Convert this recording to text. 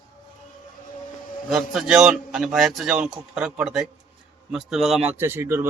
घरचं जेवण आणि बाहेरचं जेवण खूप फरक पडतंय. मस्त बघा, मागच्या सीटवर.